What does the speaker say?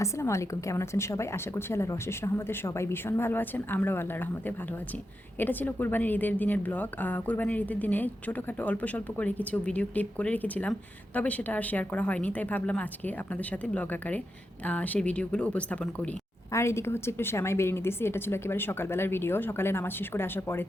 আসসালামু আলাইকুম, কেমন আছেন সবাই? আশা করছি আল্লাহর অশেষ রহমতে সবাই ভীষণ ভালো আছেন। আমরাও আল্লাহর রহমতে ভালো আছি। এটা ছিল কুরবানির ঈদের দিনের ব্লগ। কুরবানির ঈদের দিনে ছোটোখাটো অল্প স্বল্প করে কিছু ভিডিও ক্লিপ করে রেখেছিলাম, তবে সেটা আর শেয়ার করা হয়নি। তাই ভাবলাম আজকে আপনাদের সাথে ব্লগ আকারে সেই ভিডিওগুলো উপস্থাপন করি। আর এদিকে হচ্ছে একটু শ্যামাই বেরিয়ে নিতেছি। এটা ছিল একেবারে সকালবেলার ভিডিও। সকালে নামাজ শেষ করে আসার পরে।